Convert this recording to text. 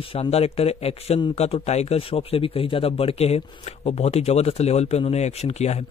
शानदार एक्टर है। एक्शन उनका तो टाइगर श्रॉफ से भी कहीं ज़्यादा बढ़ के है और बहुत ही ज़बरदस्त लेवल पे उन्होंने एक्शन किया है।